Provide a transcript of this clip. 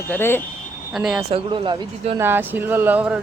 ઘરે અને આ સગડો લાવી દીધો ને આ સિલ્વર લવર.